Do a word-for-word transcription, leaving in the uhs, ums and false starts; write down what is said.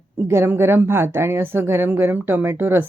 गरम गरम भात आणि असं गरम गरम टोमॅटो रस.